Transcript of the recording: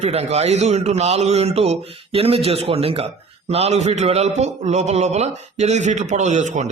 Tank 5 × 4 × 8 చేసుకోండి. ఇంకా 4 ఫీట్ల వెడల్పు, లోపల లోపల 8 ఫీట్ల పొడవు చేసుకోండి.